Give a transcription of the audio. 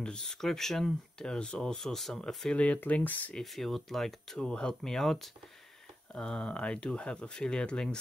In the description there's also some affiliate links if you would like to help me out. I do have affiliate links.